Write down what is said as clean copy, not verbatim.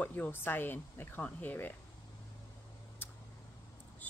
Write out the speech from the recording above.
What you're saying. They can't hear it.